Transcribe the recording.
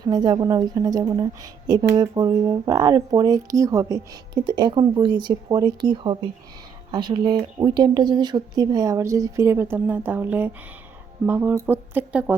এখানে যাব না, ওইখানে যাব না, এভাবে পড়ো, ওইভাবে পড়ো, আর পরে কী হবে। কিন্তু এখন বুঝি যে পরে কী হবে। আসলে ওই টাইমটা যদি সত্যি ভাই আবার যদি ফিরে পেতাম না, তাহলে মা বাবার প্রত্যেকটা কথা।